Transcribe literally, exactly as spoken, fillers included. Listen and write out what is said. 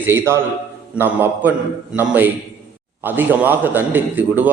செய்தால் நம் அப்பன் நம்மை அதிகமாக தண்டித்து விடுவார்.